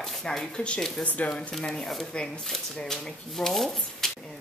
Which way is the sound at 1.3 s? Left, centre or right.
Centre.